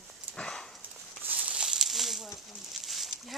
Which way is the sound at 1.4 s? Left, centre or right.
Centre.